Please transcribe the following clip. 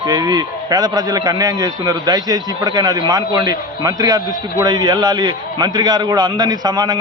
ఇది పేద ప్రజలకు అన్యాయం చేస్తున్నారు. దయచేసి ఇప్పటికైనా అది మానుకోండి. మంత్రి గారి దృష్టికి కూడా ఇది వెళ్ళాలి. మంత్రి గారు కూడా అందరినీ సమానంగా.